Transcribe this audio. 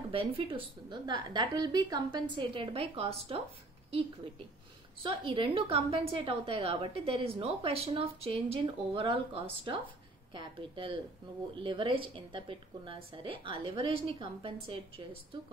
Benefit వస్తుందో that will be compensated by cost of equity. So ఈ రెండు compensate అవుతాయి కాబట్టి there is no question of change in overall cost of capital. నువ్వు leverage ఎంత పెట్టుకున్నా సరే ఆ లివరేజ్ని కంపెన్సేట్ చేస్తూ.